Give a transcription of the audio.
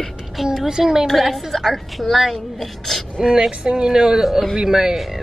I'm losing my mind. Glasses are flying, bitch. Next thing you know, it'll be my